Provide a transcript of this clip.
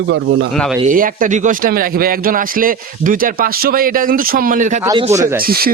করবো না। না ভাই, এই একটা রিকোয়েস্ট আমি রাখি ভাই, একজন আসলে 2-4-500 ভাই, এটা কিন্তু সম্মানের খাতিরেই করে যায়।